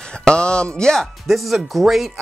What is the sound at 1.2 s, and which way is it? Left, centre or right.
Speech, centre.